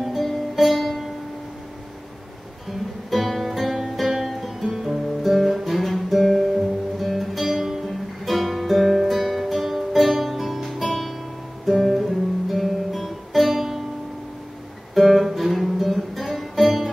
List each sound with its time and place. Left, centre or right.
0.0 s music: centre
3.1 s music: centre
4.3 s guitar: centre
7.0 s music: centre
11.6 s guitar: centre
15.0 s music: centre